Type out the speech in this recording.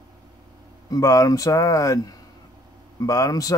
Bottom side. Bottom side.